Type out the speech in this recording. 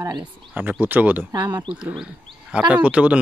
মারা গেছে। আপনার পুত্রবধূ? হ্যাঁ, আমার পুত্রবধূ। আপনার পুত্রবধূর।